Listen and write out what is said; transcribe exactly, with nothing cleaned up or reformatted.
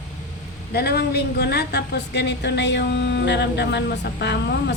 Dalawang linggo na, tapos ganito na yung naramdaman mo sa paa mo. Mas